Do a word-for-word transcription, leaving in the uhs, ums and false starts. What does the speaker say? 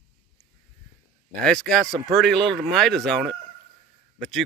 Now it's got some pretty little tomatoes on it, but you